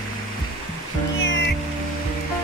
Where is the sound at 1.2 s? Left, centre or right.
Left.